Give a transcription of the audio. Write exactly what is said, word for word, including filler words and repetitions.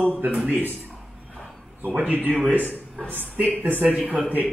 The least. So what you do is stick the surgical tape.